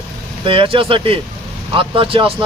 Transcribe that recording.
तर याच्यासाठी आत्ताचे असणार.